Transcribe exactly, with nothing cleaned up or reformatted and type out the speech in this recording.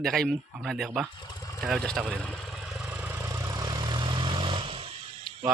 দেখাইমু, আপনারা দেখবা, দেখার চেষ্টা করি।